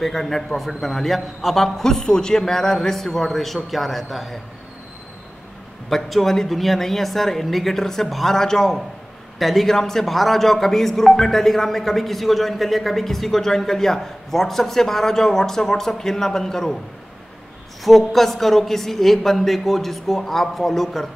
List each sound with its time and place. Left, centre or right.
0.0 s a man's voice: centre
5.9 s a man's voice: centre
17.8 s a man's voice: centre